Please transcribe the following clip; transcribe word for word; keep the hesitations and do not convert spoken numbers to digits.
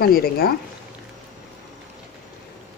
பண்ணிவிடுங்க.